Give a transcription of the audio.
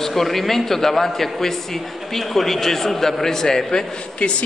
Scorrimento davanti a questi piccoli Gesù da presepe che si